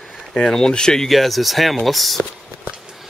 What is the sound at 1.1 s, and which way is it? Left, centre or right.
Speech, centre.